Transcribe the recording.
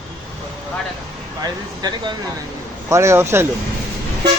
বাড়িতে সিটারি করে। কয় টাকা ব্যবসা হলো?